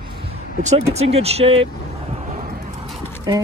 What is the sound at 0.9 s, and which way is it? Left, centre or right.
Speech, right.